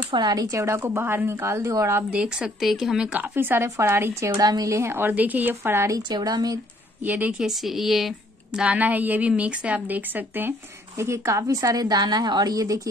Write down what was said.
Ferrari chivda को बाहर निकाल दी और आप देख सकते हैं कि हमें काफ़ी सारे फरारी चेवड़ा मिले हैं। और देखिए ये फरारी चेवड़ा में ये देखिए ये दाना है, ये भी मिक्स है, आप देख सकते हैं। देखिए काफ़ी सारे दाना है। और ये देखिए।